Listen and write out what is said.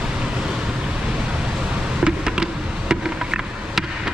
(no speech)